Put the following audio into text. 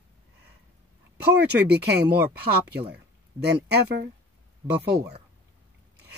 Poetry became more popular than ever before.